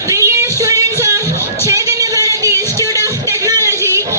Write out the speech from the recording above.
Brilliant students of Chaitanya Bharathi Institute of Technology.